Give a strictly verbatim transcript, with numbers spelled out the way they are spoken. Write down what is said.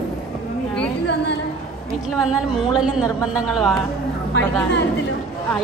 വീട്ടിൽ വന്നാലോ? വീട്ടിൽ വന്നാൽ മൂളലും നിർബന്ധങ്ങളുമാണ് പ്രധാനം. ആ.